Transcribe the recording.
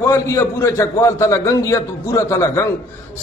چکوال گیا پورا چکوال، تلہ گنگ گیا تو پورا تلہ گنگ۔